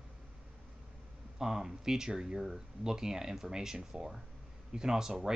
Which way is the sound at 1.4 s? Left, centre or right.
Centre.